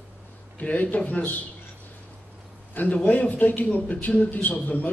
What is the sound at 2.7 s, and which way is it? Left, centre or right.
A man's voice, left.